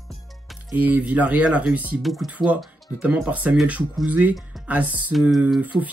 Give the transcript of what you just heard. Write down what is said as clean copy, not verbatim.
Et Villarreal a réussi beaucoup de fois, notamment par Samuel Chukwueze, à se